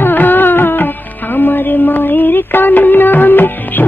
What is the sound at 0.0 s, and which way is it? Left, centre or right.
Music, left.